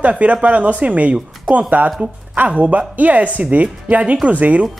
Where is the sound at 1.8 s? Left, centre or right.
Right.